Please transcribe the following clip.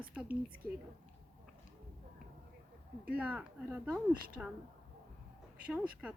Stobnickiego. Dla radomszczan książka